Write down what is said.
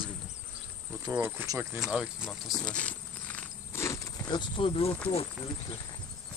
Nezgodno. Pogotovo ako čovjek nije naviknut na to sve. Eto, to je bilo to otprilike.